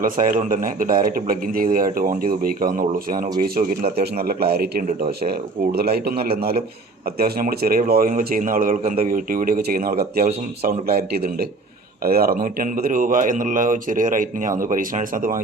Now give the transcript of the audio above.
ആയതുകൊണ്ട് തന്നെ ഇത് direct plug in ചെയ്തായിട്ട് on ചെയ്ത് ഉപയോഗിക്കാവുന്നുള്ളൂ. പക്ഷേ ഞാൻ ഉപയോഗിച്ച് നോക്കിയിട്ടുണ്ട്, അത്യാവശ്യം നല്ല ക്ലാരിറ്റി ഉണ്ട് കേട്ടോ. പക്ഷേ കൂടുതലായിട്ടൊന്നുമല്ല, എന്നാലും അത്യാവശ്യം നമ്മൾ ചെറിയ വ്ളോഗിങ് ചെയ്യുന്ന ആളുകൾക്ക്, എന്താ യൂട്യൂബ് വീഡിയോ ഒക്കെ ചെയ്യുന്ന ആൾക്ക് അത്യാവശ്യം സൗണ്ട് ക്ലാരിറ്റി ഇതുണ്ട്. അതായത് 650 രൂപ എന്നുള്ള ചെറിയ റേറ്റിന് ഞാൻ ഒന്ന് പരീക്ഷണാടിസ്ഥാനത്ത് വാങ്ങിച്ചു.